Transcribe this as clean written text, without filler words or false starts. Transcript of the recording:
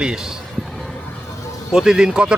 প্রতিদিন কত?